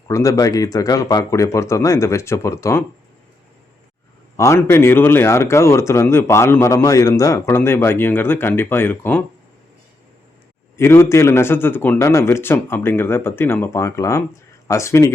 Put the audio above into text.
குழந்தை பாக்கியத்துக்காக பார்க்கக்கூடிய பொருத்தம் தான் இந்த விருட்ச பொருத்தம். ஆண் பெண் இருவரில் யாருக்காவது ஒருத்தர் வந்து பால் மரமாக இருந்தால் குழந்தை பாக்கியங்கிறது கண்டிப்பாக இருக்கும். 27 நட்சத்திரத்துக்கு உண்டான விருட்சம் அப்படிங்கிறத பற்றி நம்ம பார்க்கலாம். அஸ்வினிக்கு.